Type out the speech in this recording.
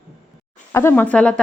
आता मसाला.